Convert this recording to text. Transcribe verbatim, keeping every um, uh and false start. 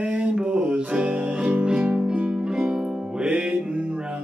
Rainbow's end, waiting round.